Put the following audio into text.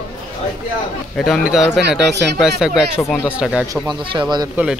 এটাও নিতে পারবেন, এটাও সেম প্রাইস থাকবে 150 টাকা। 150 টাকা বাজেট করলে।